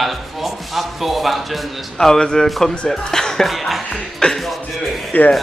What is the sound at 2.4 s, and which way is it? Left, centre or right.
A man's voice, centre.